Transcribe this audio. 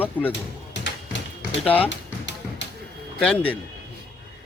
তুলে ধরব। এটা প্যান্ডেল।